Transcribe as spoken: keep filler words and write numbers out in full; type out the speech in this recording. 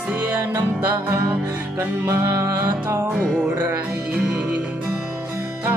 สียน้ำตา กันมาเท่าไร ถ้า